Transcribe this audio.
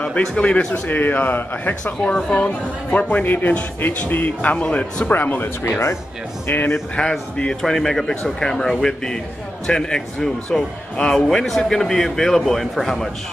Basically, this is a hexacore phone, 4.8-inch HD AMOLED, Super AMOLED screen, right? Yes. And it has the 20 megapixel camera with the 10x zoom. So when is it going to be available and for how much?